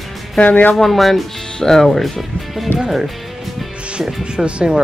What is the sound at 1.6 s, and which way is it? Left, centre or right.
Speech, centre.